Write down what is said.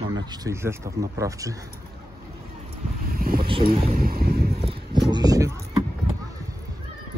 Mam jakiś tutaj zestaw naprawczy. Zobaczymy. Otworzysz się?